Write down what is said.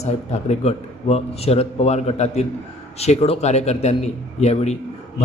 ठाकरे गट व शरद पवार गटातील शेकडो कार्यकर्त्यांनी यावेळी.